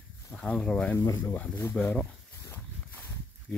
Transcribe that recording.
Waxaa la rabaa in mar dhow wax lagu beero.